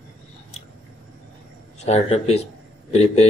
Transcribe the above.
Startup is preparing.